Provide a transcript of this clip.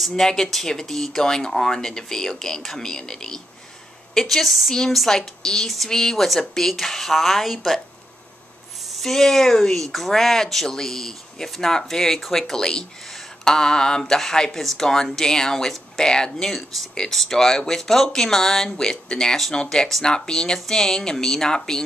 Negativity going on in the video game community. It just seems like E3 was a big high, but very gradually, if not very quickly, the hype has gone down with bad news. It started with Pokemon, with the National Dex not being a thing and me not being